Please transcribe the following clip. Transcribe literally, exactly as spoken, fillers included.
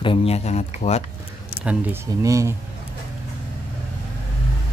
Remnya sangat kuat, dan di sini.